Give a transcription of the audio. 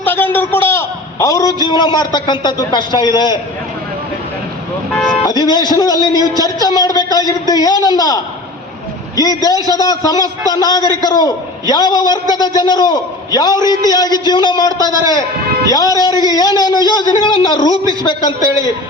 ತಗೊಂಡ್ರು ಕೂಡ ಅವರು ಜೀವನ ಮಾಡ್ತಕ್ಕಂಥದ್ದು ಕಷ್ಟ ಇದೆ. ಅಧಿವೇಶನದಲ್ಲಿ ನೀವು ಚರ್ಚೆ ಮಾಡಬೇಕಾಗಿದ್ದು ಏನನ್ನ? ಈ ದೇಶದ ಸಮಸ್ತ ನಾಗರಿಕರು, ಯಾವ ವರ್ಗದ ಜನರು ಯಾವ ರೀತಿಯಾಗಿ ಜೀವನ ಮಾಡ್ತಾ ಇದ್ದಾರೆ, ಯಾರ್ಯಾರಿಗೆ ಏನೇನು ಯೋಜನೆಗಳನ್ನ ರೂಪಿಸ್ಬೇಕಂತೇಳಿ.